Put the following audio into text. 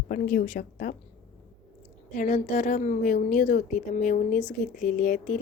पण घेऊ शकता. त्यानंतर मेयोनीज होती तर मेयोनीज घेतलेली आहे ती.